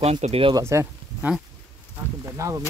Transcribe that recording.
¿Cuántos videos va a hacer? ¿Ah? Ah, un venado.